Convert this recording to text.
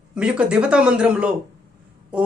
మీ యొక్క దేవతా మందిరంలో.